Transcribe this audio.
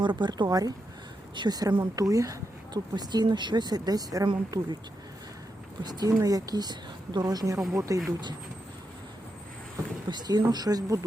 Репертуарі щось ремонтує. Тут постійно щось десь ремонтують. Постійно якісь дорожні роботи йдуть. Постійно щось будують.